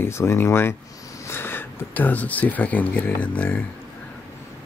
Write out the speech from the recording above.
Easily anyway. But does, let's see if I can get it in there.